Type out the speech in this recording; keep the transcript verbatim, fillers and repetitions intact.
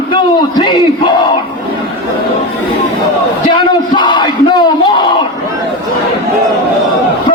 Two, three, four. Genocide no more.